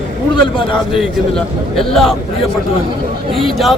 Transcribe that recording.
കൂടുതൽ പറയാൻ ആഗ്രഹിക്കുന്നില്ല. എല്ലാ പ്രിയപ്പെട്ടവരും ഈ ജാഥ.